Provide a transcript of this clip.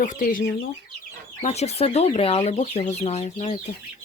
Тижнів, ну, наче все добре, але Бог його знає, знаєте.